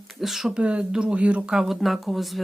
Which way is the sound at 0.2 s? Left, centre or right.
Centre.